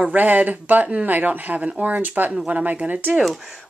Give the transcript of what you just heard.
red button. I don't have an orange button. What am I going to do?